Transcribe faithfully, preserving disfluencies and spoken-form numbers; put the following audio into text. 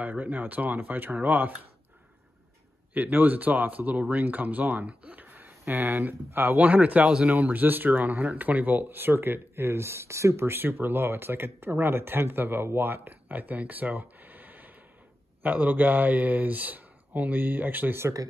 Right now it's on. If I turn it off, it knows it's off. The little ring comes on. And a one hundred thousand ohm resistor on a hundred twenty volt circuit is super, super low. It's like a, around a tenth of a watt, I think. So that little guy is only actually circuit.